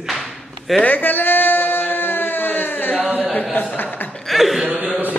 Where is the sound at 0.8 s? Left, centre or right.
Left.